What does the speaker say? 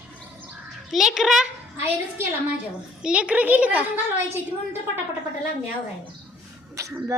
लेकरा. आयरच केला माझ्यावर. लेकरं गेली का? अजून घालवायची ती, म्हणून तर पटापटा पटा लागली आवरायला.